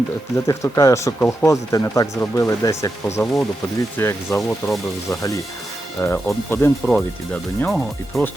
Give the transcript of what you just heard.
Для тих, хто каже, що колхозити не так зробили десь, як по заводу, подивіться, як завод робить взагалі. Один провід іде до нього і просто.